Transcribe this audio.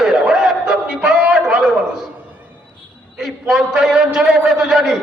ওরা একদম নিপাট ভালো মানুষ। এই পলতাই অঞ্চলে আমরা তো জানি।